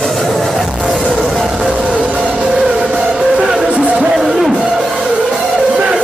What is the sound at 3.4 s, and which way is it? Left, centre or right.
Music, centre.